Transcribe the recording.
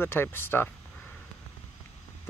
The type of stuff.